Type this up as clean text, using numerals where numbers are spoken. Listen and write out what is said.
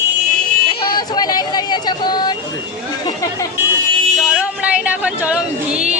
দেখো সবাই লাইন দাঁড়িয়ে আছে এখন, চরম লাইন এখন, চরম ভিড়।